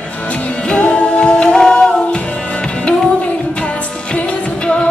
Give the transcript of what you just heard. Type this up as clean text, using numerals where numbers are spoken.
Moving past the visible.